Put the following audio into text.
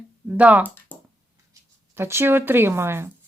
Да. Та чи отримає?